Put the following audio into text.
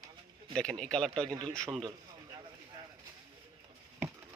দেখেন এই কালারটাও কিন্তু সুন্দর।